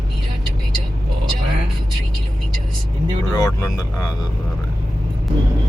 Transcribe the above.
Erattupetta, For 3 kilometers. India ഒരു ഹോട്ടലുണ്ടല്ലോ. ആ, അത് വേറെ.